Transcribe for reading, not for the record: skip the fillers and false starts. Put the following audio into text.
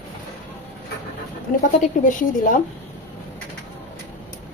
ধনে পাতাটা একটু বেশি দিলাম।